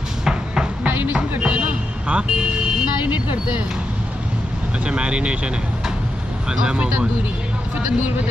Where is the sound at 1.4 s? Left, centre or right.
Right.